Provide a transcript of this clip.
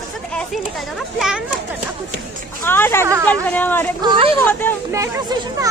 ऐसे ही निकल जाना, प्लान मत करना कुछ भी। आज ऐसे प्लान बने हमारे, घूमे ही बहुत है। मेट्रो स्टेशन पे।